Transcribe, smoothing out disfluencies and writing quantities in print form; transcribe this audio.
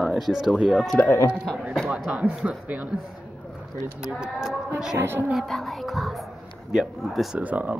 She's still here today. I can't read flight times, let's be honest. We're crashing their ballet class. Yep, this is.